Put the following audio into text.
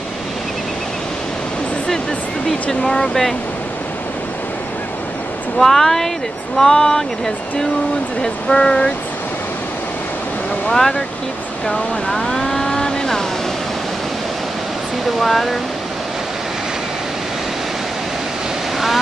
This is it. This is the beach in Morro Bay. It's wide, it's long, it has dunes, it has birds, and the water keeps going on and on. See the water?